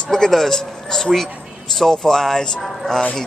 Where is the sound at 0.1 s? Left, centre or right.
Centre.